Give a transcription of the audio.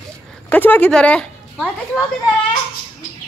कछुआ किधर है? कछुआ किधर है?